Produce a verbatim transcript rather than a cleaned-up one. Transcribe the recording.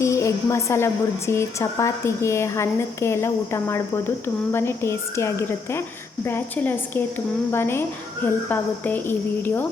Egg masala bhurji, ಚಪಾತಿಗೆ, ಅನ್ನಕ್ಕೆ ಎಲ್ಲ ಊಟ ಮಾಡ್ಬೋದು. ತುಂಬಾ ಟೇಸ್ಟಿಯಾಗಿರುತ್ತೆ. ಬ್ಯಾಚುಲರ್ಸ್ಗೆ ತುಂಬಾ ಹೆಲ್ಪ್ ಆಗುತ್ತೆ ಈ ವಿಡಿಯೋ.